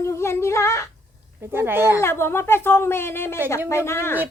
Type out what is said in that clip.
อยู่เฮียนนี่ละ เป็นจังได มึงตื่นแล้วบอกมาไปส่งแม่แน่แม่อยากไปนา ยิบ